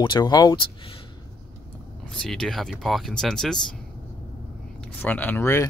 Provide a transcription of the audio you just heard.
Auto hold. Obviously you do have your parking sensors, front and rear.